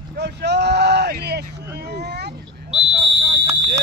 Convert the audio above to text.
Go, Sean! Yes, Sean.